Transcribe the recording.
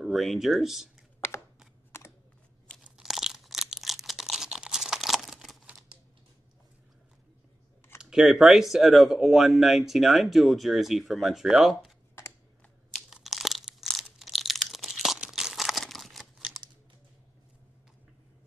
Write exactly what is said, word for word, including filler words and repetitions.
Rangers. Carey Price out of one ninety-nine, dual jersey for Montreal.